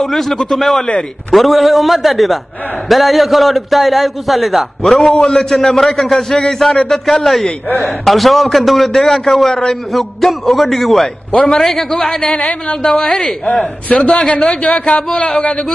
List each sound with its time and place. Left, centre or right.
0.0 s a man's voice: centre
12.3 s speech: left
12.8 s a man's voice: centre